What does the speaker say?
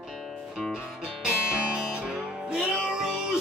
Little.